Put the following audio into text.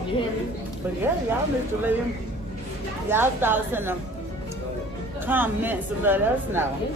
You hear me? But yeah, you all need to leave you all thoughts in the comments and let us know.